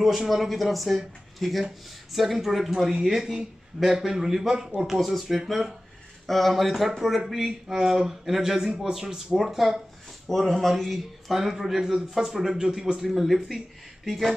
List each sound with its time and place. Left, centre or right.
0.3 s a man's voice: centre
5.5 s a man's voice: centre
10.2 s a man's voice: centre
14.0 s a man's voice: centre